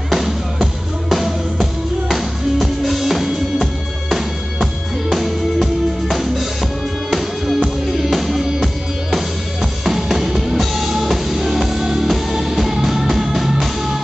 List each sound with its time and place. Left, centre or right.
1.0 s music: centre
5.1 s music: centre
9.1 s drum kit: centre
10.6 s music: centre